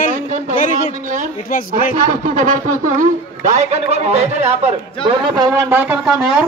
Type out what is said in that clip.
Very good. It was great. Daikon को भी भेजो यहाँ पर। दोनों पहलवान डायकन का मेयर।